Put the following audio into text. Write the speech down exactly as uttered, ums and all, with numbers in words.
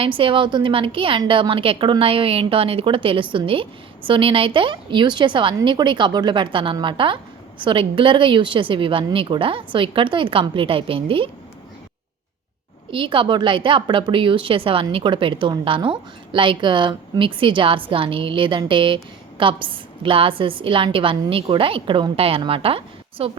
Time save అవుతుంది మనకి, and మనకి ఎక్కడున్నాయో ఏంటో అనేది కూడా తెలుస్తుంది. సో నేనైతే యూస్ చేసేవన్నీ కూడా ఈ కబోర్డ్లో పెడతాను అనమాట. సో రెగ్యులర్గా యూస్ చేసేవి ఇవన్నీ కూడా. సో ఇక్కడితో ఇది కంప్లీట్ అయిపోయింది. ఈ కబోర్డ్లో అయితే అప్పుడప్పుడు యూస్ చేసేవన్నీ కూడా పెడుతూ ఉంటాను. Like mixie jars కానీ, లేదంటే కప్స్, గ్లాసెస్ ఇలాంటివన్నీ కూడా ఇక్కడ ఉంటాయి అన్నమాట. సో.